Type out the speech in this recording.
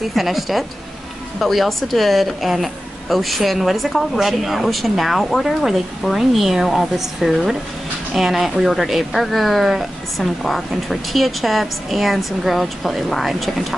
We finished it, but we also did an Ocean, what is it called? Ready Ocean Now. Ocean Now order, where they bring you all this food. And we ordered a burger, some guac and tortilla chips, and some grilled chipotle lime chicken.